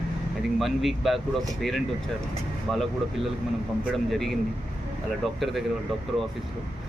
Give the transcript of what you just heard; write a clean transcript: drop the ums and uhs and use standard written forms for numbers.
I think one week back కూడా ఒక parent వచ్చారు. వాళ్ళకు కూడా పిల్లలకి మనం పంపడం జరిగింది వాళ్ళ డాక్టర్ దగ్గర, వాళ్ళ డాక్టర్ ఆఫీస్లో.